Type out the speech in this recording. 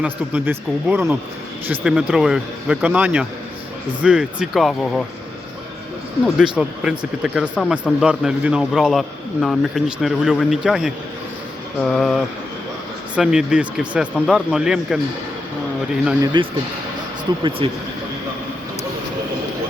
Наступну дискову борону, 6-метрове виконання з цікавого. Ну, дишло, в принципі, таке ж саме, стандартне. Людина обрала на механічне регульовані тяги. Самі диски, все стандартно, Лемкен, оригінальні диски, ступиці.